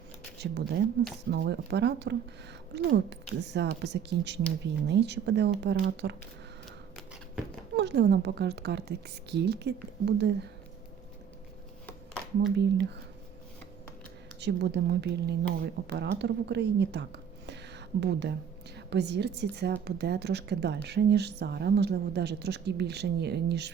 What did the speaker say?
Чи буде у нас новий оператор? Можливо, по закінченню війни, чи буде оператор. Можливо, нам покажуть карти, скільки буде мобільних. Чи буде мобільний новий оператор в Україні? Так, буде. По зірці це буде трошки далі, ніж зараз, можливо, навіть трошки більше, ніж.